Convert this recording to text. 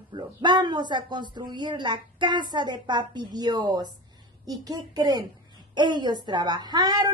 Vamos a construir la casa de Papi Dios. ¿Y qué creen? Ellos trabajaron.